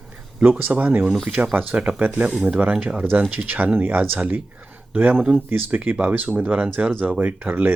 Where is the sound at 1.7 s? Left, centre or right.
Right.